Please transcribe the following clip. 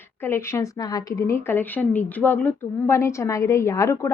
ಕಲೆಕ್ಷನ್ಸ್ನ ಹಾಕಿದ್ದೀನಿ. ಕಲೆಕ್ಷನ್ ನಿಜವಾಗ್ಲೂ ತುಂಬಾ ಚೆನ್ನಾಗಿದೆ. ಯಾರು ಕೂಡ.